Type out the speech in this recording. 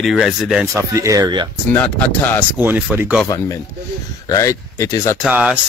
The residents of the area. It's not a task only for the government, right? It is a task.